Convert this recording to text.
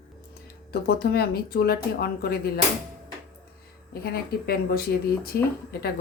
তো প্রথমে আমি চুলাটি অন করে দিলাম। এখানে একটি প্যান বসিয়ে দিয়েছি, এটা।